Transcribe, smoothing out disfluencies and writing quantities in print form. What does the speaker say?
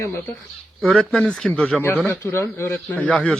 Öğretmeniniz kimdi hocam o dönem? Yahya Turan öğretmenim. Yahya.